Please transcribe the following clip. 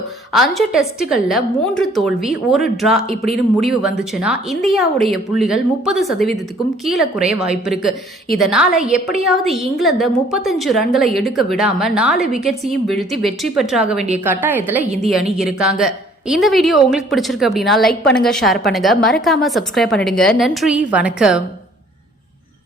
5 டெஸ்டுகள்ல 3 தோல்வி, 1 டிரா இப்படின்னு முடிவு வந்துச்சுன்னா இந்தியாவுடைய புள்ளிகள் 30% கீழே குறைய வாய்ப்பு இருக்கு. இதனால எப்படியாவது இங்கிலாந்தை 35 ரன்களை எடுக்க விடாம 4 விக்கெட்ஸையும் வீழ்த்தி வெற்றி பெற்றாக வேண்டிய கட்டாயத்துல இந்திய அணி இருக்காங்க. இந்த வீடியோ உங்களுக்கு பிடிச்சிருக்கு அப்படின்னா லைக் பண்ணுங்க, ஷேர் பண்ணுங்க, மறக்காம சப்ஸ்கிரைப் பண்ணிடுங்க. நன்றி, வணக்கம்.